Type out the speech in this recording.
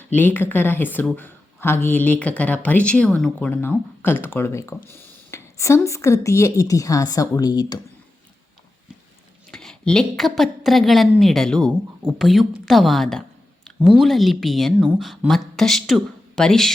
ಲೇಖಕರ ಹೆಸರು ಹಾಗೆಯೇ ಲೇಖಕರ ಪರಿಚಯವನ್ನು ಕೂಡ ನಾವು ಕಲಿತುಕೊಳ್ಬೇಕು. ಸಂಸ್ಕೃತಿಯ ಇತಿಹಾಸ ಉಳಿಯಿತು. ಲೆಕ್ಕಪತ್ರಗಳನ್ನಿಡಲು ಉಪಯುಕ್ತವಾದ ಮೂಲ ಲಿಪಿಯನ್ನು ಮತ್ತಷ್ಟು.